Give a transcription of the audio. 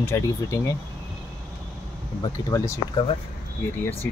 Side की fitting है, bucket वाले सीट कवर, ये रियर सीट।